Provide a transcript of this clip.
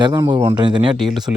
இடத்துல நம்ம ஒரு 1.5 தனியாக டீல் சொல்லி.